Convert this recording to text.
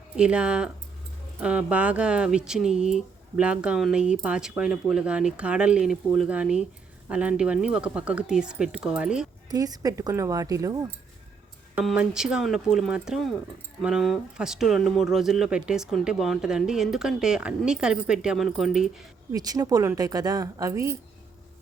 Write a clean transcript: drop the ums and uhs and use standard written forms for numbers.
ఇలా బాగా విచ్చినవి, బ్లాక్గా ఉన్నాయి, పాచిపోయిన పూలు కానీ, కాడలు లేని పూలు కానీ అలాంటివన్నీ ఒక పక్కకు తీసి పెట్టుకోవాలి. తీసి పెట్టుకున్న వాటిలో మంచిగా ఉన్న పూలు మాత్రం మనం ఫస్ట్ 2-3 రోజుల్లో పెట్టేసుకుంటే బాగుంటుందండి. ఎందుకంటే అన్నీ కలిపి పెట్టామనుకోండి, విచ్చిన పూలు ఉంటాయి కదా, అవి.